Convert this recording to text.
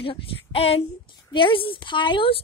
And there's these piles.